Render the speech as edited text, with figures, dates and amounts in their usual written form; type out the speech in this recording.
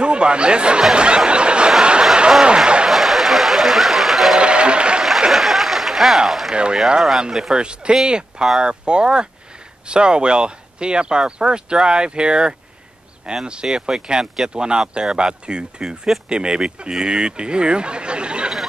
Tube on this. Well, here we are on the first tee, par 4. So we'll tee up our first drive here and see if we can't get one out there about 250 maybe. 2.